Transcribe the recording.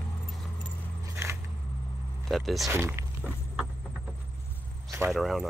that this can slide around.